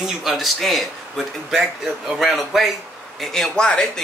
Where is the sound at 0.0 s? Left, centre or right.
Centre.